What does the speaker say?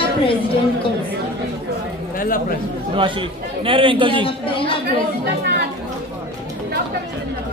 President कौन? पहला president Nawaz Sharif. Nehru uncle जी। पहला प्रेसिडेंट।